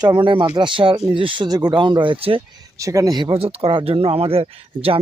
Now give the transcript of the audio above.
চরমোনাই মাদ্রাসার নিজস্ব যে গোডাউন রয়েছে সেখানে হেফাজত করার জন্য আমাদের।